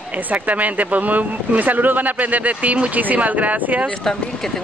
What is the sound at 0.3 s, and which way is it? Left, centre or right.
Speech, right.